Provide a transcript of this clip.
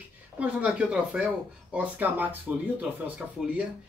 Mostrando aqui o troféu Oscar Max Folia, o troféu Oscar Folia.